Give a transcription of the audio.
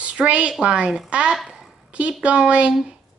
Straight line up, keep going.